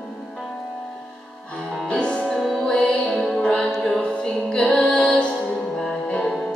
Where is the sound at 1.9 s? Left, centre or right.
Centre.